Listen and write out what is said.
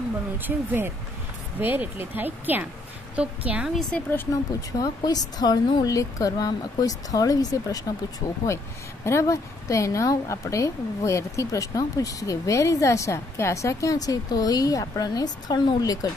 નંબરનું છે વેર. વેર એટલે થાય ક્યાં. તો ક્યાં વિશે પ્રશ્ન પૂછવા, કોઈ સ્થળનો ઉલ્લેખ કરવા, કોઈ સ્થળ વિશે પ્રશ્ન પૂછવો હોય, બરાબર, તો એનો આપણે વેરથી પ્રશ્ન પૂછી શકીએ. Where is Asha? કે આશા ક્યાં છે? તો એ આપણને સ્થળનો ઉલ્લેખ કરે.